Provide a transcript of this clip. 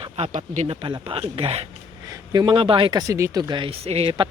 Apat din na palapag. Yung mga bahay kasi dito guys, eh,